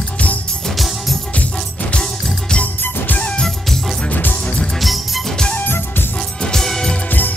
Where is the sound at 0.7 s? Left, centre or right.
Centre.